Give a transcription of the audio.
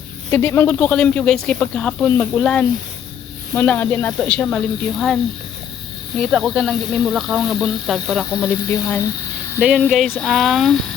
Kay di man gud ko kalimpyo, guys, kay pagkahapon mag-ulan. Mo na nga di nato siya malimpyuhan. Ngita ko kanang di mi mulakaw nga buntag para ako malimpyuhan. Dayon, guys, ang